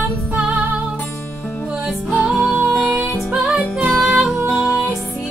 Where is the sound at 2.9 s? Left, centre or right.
Centre.